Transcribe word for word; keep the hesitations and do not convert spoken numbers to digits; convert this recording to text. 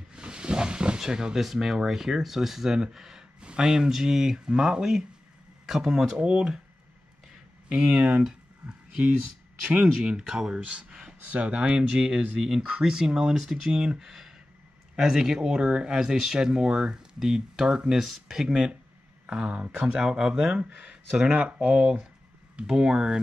Check out this male right here. So this is an I M G Motley, couple months old, and he's changing colors. So the I M G is the increasing melanistic gene. As they get older, as they shed more, the darkness pigment, um, comes out of them. So they're not all born.